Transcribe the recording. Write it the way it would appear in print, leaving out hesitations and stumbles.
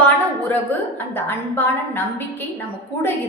உறவு, அந்த அன்பான நம்பிக்கை நம்ம கூட.